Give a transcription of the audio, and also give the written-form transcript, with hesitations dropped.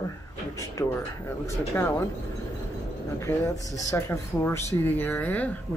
Which door? It looks like that one. Okay, that's the second floor seating area.